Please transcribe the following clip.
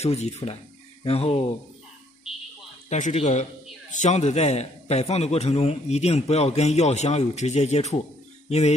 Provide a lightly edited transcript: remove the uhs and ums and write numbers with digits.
收集出来。然后，但是这个箱子在摆放的过程中，一定不要跟药箱有直接接触，因为。